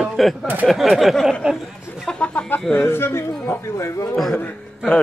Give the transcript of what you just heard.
Send me coffee later, don't worry, Rick.